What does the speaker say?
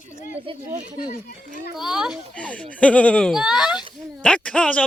দেখা।